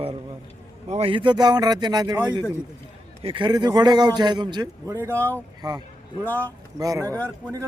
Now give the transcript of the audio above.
बरं बरं मामा, इथं दावण राहते नांदेडमध्ये तुमची? हे खरेदी घोडेगावची आहे तुमची? घोडेगाव, धुळा, नगर, कोणीकडे.